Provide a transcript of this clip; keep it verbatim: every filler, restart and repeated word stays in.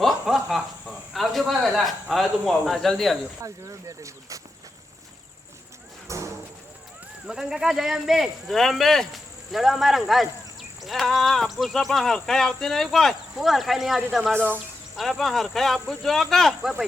હો. હા હા. આવજો ભાઈ વહેલા. હા, તો હું આવું. હા, જલ્દી આવજો. મગન કાકા, જય અંબે. જય અંબે. લડો અમારા અંગાજ. અરે આ આબુ છે પણ હરખાઈ આવતી નહીં કોઈ. શું હરખાઈ નહીં આવતી તમારો? અરે પણ હરખાઈ આપવું જ જો કે. કોઈ.